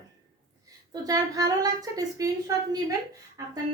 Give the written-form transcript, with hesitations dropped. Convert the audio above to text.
তো যার ভালো লাগছে একটা স্ক্রিনশট নেবেন, আপনার।